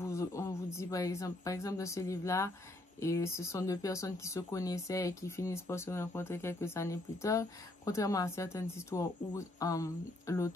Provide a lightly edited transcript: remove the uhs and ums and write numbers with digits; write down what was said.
On vous dit par exemple dans ce livre-là, et ce sont deux personnes qui se connaissaient et qui finissent par se rencontrer quelques années plus tard, contrairement à certaines histoires où l'auteur